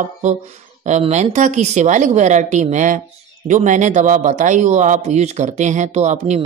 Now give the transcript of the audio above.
आप मेंथा की शिवालिक वैरायटी में जो मैंने दवा बताई वो आप यूज करते हैं तो अपनी।